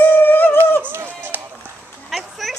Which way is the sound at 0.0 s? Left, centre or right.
Left.